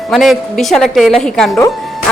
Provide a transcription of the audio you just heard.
মানে বিশাল একটা এলাহি কাণ্ড।